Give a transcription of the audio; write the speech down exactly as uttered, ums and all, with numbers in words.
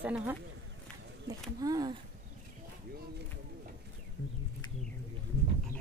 নহয়, দেখাম হা।